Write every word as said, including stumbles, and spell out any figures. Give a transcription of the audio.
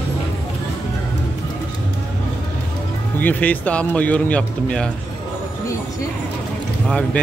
Bugün Face'te amma yorum yaptım ya. Ne için? Abi ben